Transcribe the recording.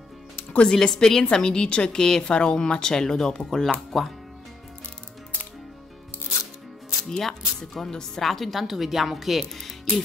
Così l'esperienza mi dice che farò un macello dopo con l'acqua. Via, secondo strato. Intanto vediamo che il